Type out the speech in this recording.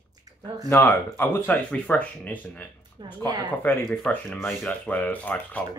Ugh. No, I would say it's refreshing, isn't it? It's quite fairly refreshing, and maybe that's where the ice cold.